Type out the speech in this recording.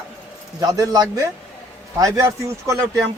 যাদের লাগবে 5 years use করলেও।